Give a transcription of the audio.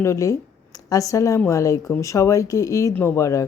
মণ্ডলী, আসসালামু আলাইকুম। সবাইকে ঈদ মোবারক।